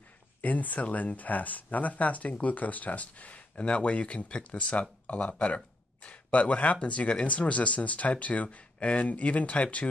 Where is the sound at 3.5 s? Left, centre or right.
Left.